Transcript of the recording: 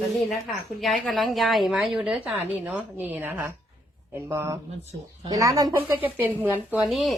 นี่นะคะ คุณยายกำลังย้ายมาอยู่เด้อจ้านี่เนาะนี่นะคะ เห็นบอ มันสุก เวลานั้นเพิ่นก็จะเป็นเหมือนตัวนี้